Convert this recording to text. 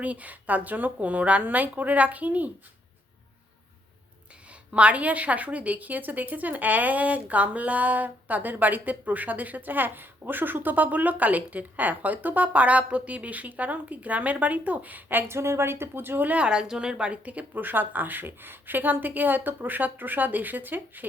তার জন্য কোনো রান্নাই করে রাখিনি। মারিয়ার শাশুড়ি দেখিয়েছে, দেখেছেন এক গামলা তাদের বাড়িতে প্রসাদ এসেছে। হ্যাঁ, অবশ্য সুতপা বলল কালেক্টেড। হ্যাঁ, হয়তো বা পাড়া প্রতিবেশী, কারণ কি গ্রামের বাড়ি তো, একজনের বাড়িতে পুজো হলে আর একজনের বাড়ি থেকে প্রসাদ আসে, সেখান থেকে হয়তো প্রসাদ প্রসাদ এসেছে। সেই।